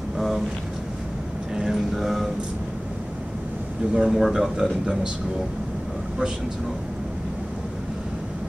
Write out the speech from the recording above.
And you'll learn more about that in dental school. Questions at all?